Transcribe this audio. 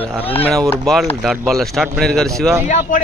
அருமையான ஒரு பால், டாட் பால்ல ஸ்டார்ட் பண்ணியிருக்காரு சிவா.